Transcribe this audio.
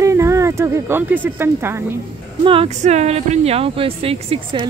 Renato che compie 70 anni. Max, le prendiamo queste XXL.